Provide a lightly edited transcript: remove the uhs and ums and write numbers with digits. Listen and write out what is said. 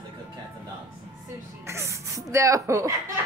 They cook cats and dogs. Sushi. No.